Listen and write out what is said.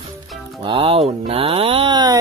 Wow, nice.